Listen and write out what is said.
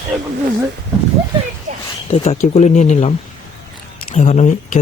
তাই তাকে কোলে নিয়ে নিলাম। এখন আমি।